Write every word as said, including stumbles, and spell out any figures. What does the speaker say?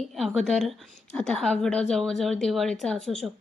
अगोदर आता हा व्हिडिओ जवळजवळ दिवाळीचा असू शकतो.